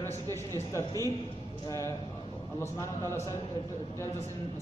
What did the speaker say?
Recitation is tartib. Allah subhanahu wa ta'ala tells us in